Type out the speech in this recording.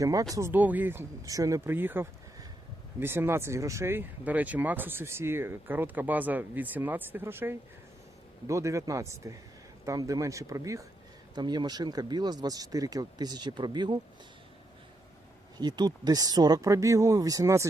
Максус довгий, щойно приїхав. 18 грошей. До речі, Максуси всі, коротка база від 17 грошей до 19. Там, де менше пробіг, там є машинка біла з 24 тисячі пробігу. І тут десь 40 пробігу, 18.